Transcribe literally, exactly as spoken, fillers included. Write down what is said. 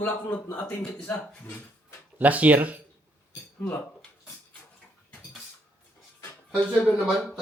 Wala akong na- na-attain kahit isa. Last year. Wala. Sa December naman.